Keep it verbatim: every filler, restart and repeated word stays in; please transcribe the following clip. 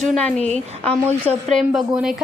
अर्जुनाने अमोलचं प्रेम बघून एका.